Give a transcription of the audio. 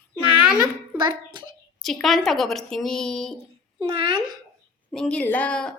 ನಾನು ಬರ್ತೀನಿ. ಚಿಕನ್ ತಗೊಬರ್ತೀನಿ. ನಾನು. ನಿಂಗಿಲ್ಲ.